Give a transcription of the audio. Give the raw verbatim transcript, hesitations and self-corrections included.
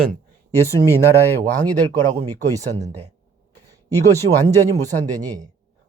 예수님이 이 나라의 왕이 될 거라고 믿고 있었는데 이것이 완전히 무산되니.